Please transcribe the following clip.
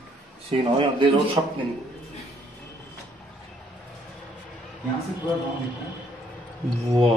Scene हो यहाँ दे दो छप नहीं। यहाँ से पूरा गांव दिखता है।